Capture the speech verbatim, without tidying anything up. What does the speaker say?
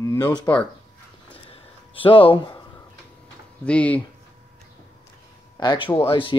No spark. So the actual I C